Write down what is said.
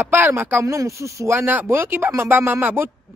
À part makambo no mosusu wana, boyoki bamama.